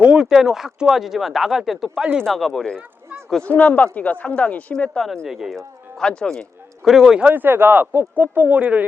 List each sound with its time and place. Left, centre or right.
0.0 s speech: centre
3.4 s speech: left
5.5 s speech: centre
6.8 s speech: centre
7.2 s speech: right